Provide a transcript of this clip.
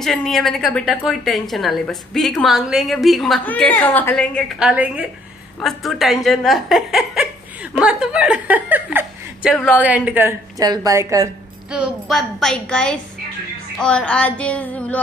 नहीं है। मैंने कहा बेटा कोई टेंशन ना ले, बस भीख मांग लेंगे, भीख मांग के कमा लेंगे, खा लेंगे, बस तू टेंशन ना ले, मत पड़। चल व्लॉग एंड कर, चल बाय कर। तो bye bye guys, और आज व्लॉग।